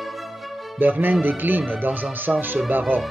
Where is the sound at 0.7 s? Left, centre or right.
Right.